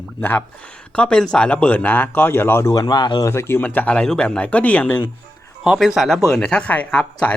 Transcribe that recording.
นะครับ ก็เป็นสายระเบิดนะ ก็เดี๋ยวรอดูกันว่าเออ skill มันจะอะไรรูปแบบไหนก็ดีอย่างหนึ่ง พอเป็นสายระเบิดเนี่ยถ้าใครอัพสาย